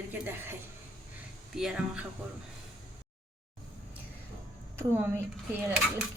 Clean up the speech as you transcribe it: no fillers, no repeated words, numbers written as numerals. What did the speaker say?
দেখাই, পেয়ারা মাখা করব। তো আমি পেয়ারাগুলো।